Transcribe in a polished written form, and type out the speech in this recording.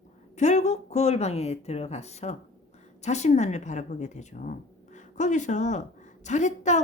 결국 거울방에 들어가서 자신만을 바라보게 되죠. 거기서 잘했다.